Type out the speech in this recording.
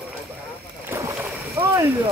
Ôi.